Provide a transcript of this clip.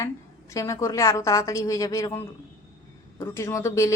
ফ্রেমে করলে আরও তাড়াতাড়ি হয়ে যাবে। এরকম রুটির মতো বেলে।